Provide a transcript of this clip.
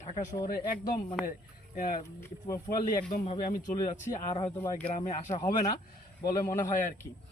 ঢাকা শহরে একদম মানে প্রপারলি একদমভাবে আমি চলে যাচ্ছি, আর হয়তো বা গ্রামে আসা হবে না বলে মনে হয় আর কি।